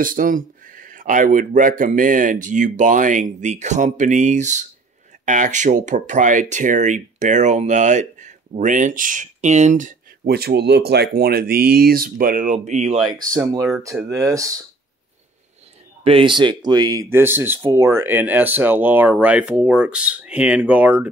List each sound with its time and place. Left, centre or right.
0.0 s speech: right
14.0 s speech: centre
16.0 s speech: right; by 21.1 s centre